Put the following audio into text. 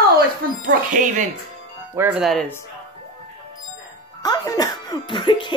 It's from Brookhaven! Wherever that is. I don't even know. Brookhaven.